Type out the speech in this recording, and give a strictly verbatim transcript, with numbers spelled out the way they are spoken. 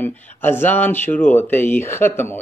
अजान शुरू होते ही ख़त्म हो।